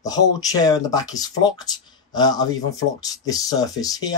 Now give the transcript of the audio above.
The whole chair in the back is flocked. I've even flocked this surface here.